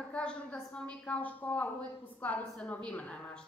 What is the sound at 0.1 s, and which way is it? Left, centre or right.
Speech, centre.